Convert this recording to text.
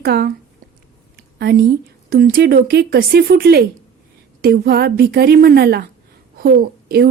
का? आणि तुमचे डोके कसे फुटले? तेव्हा भिकारी म्हणाला, हो.